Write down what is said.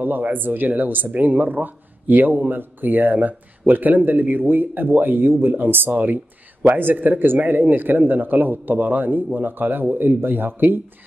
الله عز وجل له 70 مرة يوم القيامة. والكلام ده اللي بيرويه أبو أيوب الأنصاري، وعايزك تركز معي لأن الكلام ده نقله الطبراني ونقله البيهقي.